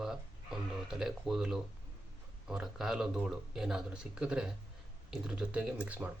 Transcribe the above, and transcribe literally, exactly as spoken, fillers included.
ಒಂದು ತಲೆ ಕೂದಲು, ಅವರ ಕಾಲು ಧೂಳು ಏನಾದರೂ ಸಿಕ್ಕಿದ್ರೆ ಇದ್ರ ಜೊತೆಗೆ ಮಿಕ್ಸ್ ಮಾಡಬೇಕು.